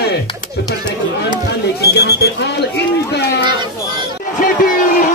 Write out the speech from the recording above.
Super tackle on था, लेकिन यहाँ पे ऑल इन का।